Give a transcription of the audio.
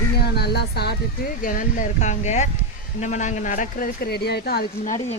நல்லா சாப்பிட்டுட்டு ஜன்னலில் இருக்காங்க. நம்ம நாங்கள் நடக்கிறதுக்கு ரெடி ஆகிட்டோம். அதுக்கு முன்னாடி.